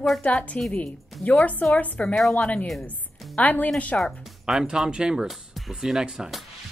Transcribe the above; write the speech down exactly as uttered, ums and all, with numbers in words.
Work dot T V, your source for marijuana news. I'm Lena Sharp. I'm Tom Chambers. We'll see you next time.